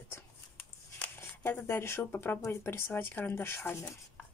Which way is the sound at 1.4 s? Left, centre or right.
Left.